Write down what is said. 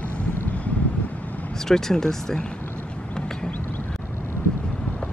Straighten this thing. Okay.